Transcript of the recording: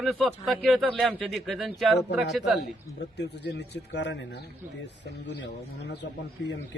स्वतः केळ चालले आमच्या दिक्कत आणि चार हो, पण आता द्राक्ष चालली. मृत्यूचं जे निश्चित कारण आहे ना, ते समजून यावं म्हणूनच आपण PM.